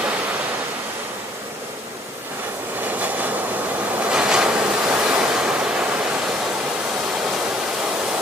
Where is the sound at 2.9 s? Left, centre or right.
Centre.